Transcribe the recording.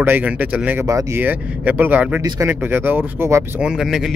2.5 घंटे चलने के बाद ये Apple CarPlay disconnect हो जाता है और उसको वापस ऑन करने के लिए।